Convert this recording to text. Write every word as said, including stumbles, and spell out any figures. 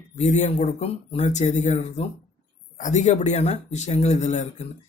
வீரியம் கொடுக்கும், உணர்ச்சி அதிகரிக்கும், அதிகப்படியான விஷயங்கள் இதில் இருக்குன்னு.